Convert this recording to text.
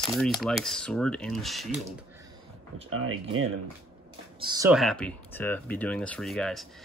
Series like Sword and Shield, which I, again, am so happy to be doing this for you guys.